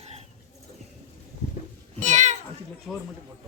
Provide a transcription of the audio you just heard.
சோறு மட்டும் போட்டோம்.